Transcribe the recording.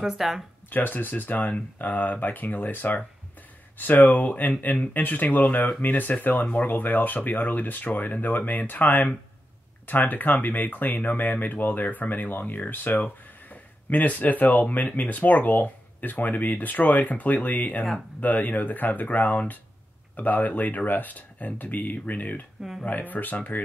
Was done. Justice is done by King Elessar. So, and interesting little note, Minas Ithil and Morgul Vale shall be utterly destroyed, and though it may in time to come be made clean, no man may dwell there for many long years. So, Minas Ithil, Minas Morgul is going to be destroyed completely, and the, you know, the kind of the ground about it laid to rest and to be renewed, right, for some period.